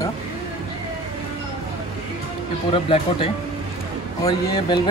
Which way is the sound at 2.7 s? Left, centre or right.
Centre.